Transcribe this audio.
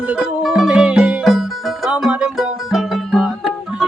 গুনে আমার মনের মানুষ।